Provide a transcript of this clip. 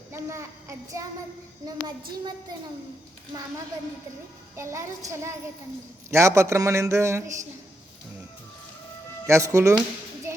ನಮ್ಮ ಅಜ್ಜ ಮತ್ತು ನಮ್ಮ ಅಜ್ಜಿ ಮತ್ತು ನಮ್ಮ ಮಾಮ ಬಂದಿದ್ರಿ. ಎಲ್ಲರೂ ಚಲೋ ಆಗೈತಂದ್ರಿ. ಯಾವ ಪಾತ್ರಮ್ಮ ನಿಂದು? ಕೃಷ್ಣ. ಯಾವ ಸ್ಕೂಲು?